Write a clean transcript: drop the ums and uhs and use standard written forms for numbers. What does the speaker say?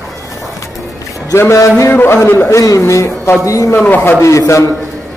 Jamaahiiru ahli alcilmi qadiima waxadiidan.